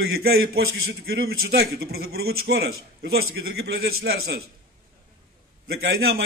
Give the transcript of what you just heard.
Λογικά η υπόσχεση του κυρίου Μητσοτάκη, του Πρωθυπουργού της χώρας, εδώ στην κεντρική πλατεία της Λάρισας. 19